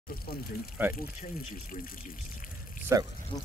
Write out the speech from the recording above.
For funding, Right. More changes were introduced. So.